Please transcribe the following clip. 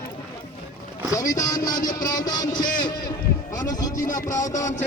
સંવિધાનના જે પ્રાવધાન છે, અનુસૂચિના પ્રાવધાન છે.